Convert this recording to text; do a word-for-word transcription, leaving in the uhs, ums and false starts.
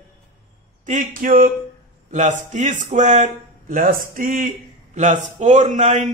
T cube plus t square plus t plus four nine.